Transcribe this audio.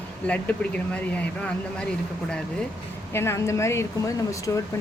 லட்டு பிடிக்கிற மாதிரி ஆயிடும். அந்த மாதிரி இருக்கக்கூடாது. ஏன்னா அந்த மாதிரி இருக்கும்போது நம்ம ஸ்டோர் பண்ணி.